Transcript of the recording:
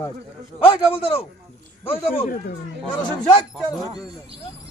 ওই double 13, 10 double 1320, 1320।